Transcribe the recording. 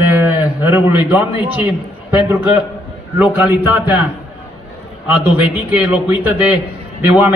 Râului Doamnei, ci pentru că localitatea a dovedit că e locuită de oameni.